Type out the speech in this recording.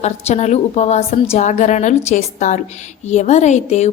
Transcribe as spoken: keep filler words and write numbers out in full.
అర్చనలు, ఉపవాసం, జాగరణలు చేస్తారు. ఎవరైతే.